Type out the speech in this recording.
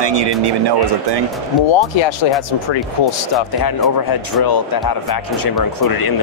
Thing you didn't even know was a thing? Milwaukee actually had some pretty cool stuff. They had an overhead drill that had a vacuum chamber included in the